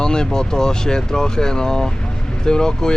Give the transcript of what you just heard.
Bo to się trochę, no, w tym roku.